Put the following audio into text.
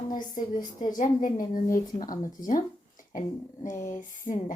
Onları size göstereceğim ve memnuniyetimi anlatacağım. Yani sizin de.